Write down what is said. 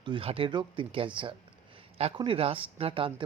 2 হার্টের রোগ, 3 ক্যান্সার। এখনই রাশ না টানতে।